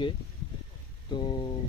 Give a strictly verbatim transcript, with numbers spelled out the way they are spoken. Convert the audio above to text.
তো।